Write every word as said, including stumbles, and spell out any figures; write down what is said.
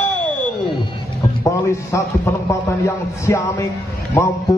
Kembali satu penempatan yang ciamik mampu.